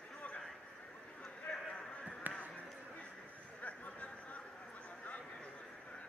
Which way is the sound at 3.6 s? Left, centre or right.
Left.